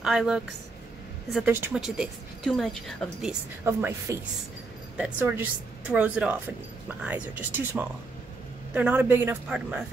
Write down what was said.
Eye looks is that there's too much of this, too much of this, of my face. That sort of just throws it off, and my eyes are just too small. They're not a big enough part of my